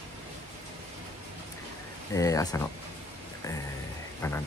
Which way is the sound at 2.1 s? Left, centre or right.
Centre.